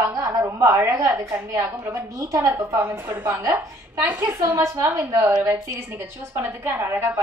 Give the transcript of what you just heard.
ஆனா ரொம்ப அழகா அது கன்வே ஆகும். ரொம்ப நீட்டான பெர்ஃபார்மன்ஸ் கொடுப்பாங்க. Thank you so much ma'am, இந்த வெப் சீரிஸ் நீங்க சூஸ் பண்ணதுக்கு அண்ட் அழகா.